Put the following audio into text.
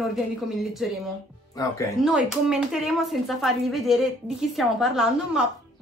Ordine di come li leggeremo. Ah, ok. Noi commenteremo senza fargli vedere di chi stiamo parlando, ma